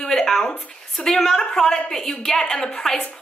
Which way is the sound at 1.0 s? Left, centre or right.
Centre.